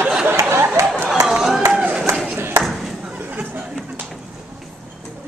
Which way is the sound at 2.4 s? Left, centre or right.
Right.